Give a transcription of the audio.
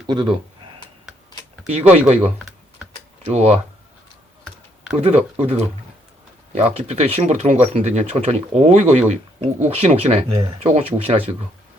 우두두. 이거. 좋아. 으드드, 으드드. 야, 깊이 또 심부로 들어온 것 같은데, 그냥 천천히. 오, 이거. 욱신욱신해. 네. 조금씩 욱신하지, 이거.